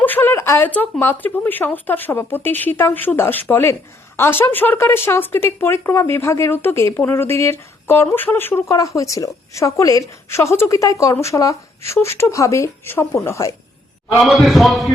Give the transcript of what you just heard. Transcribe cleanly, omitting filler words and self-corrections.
কর্মশালার আয়োজক মাতৃভূমি সংস্থার সভাপতি শীতাংশু দাস বলেন, আসাম সরকারের সাংস্কৃতিক পরিক্রমা বিভাগের উদ্যোগে 15 দিনের কর্মশালা শুরু করা হয়েছিল। সকলের সহযোগিতায় কর্মশালা সুষ্ঠুভাবে সম্পূর্ণ হয়। আর আমাদের সংস্কৃতি।